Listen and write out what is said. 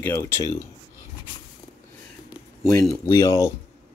Go to when we all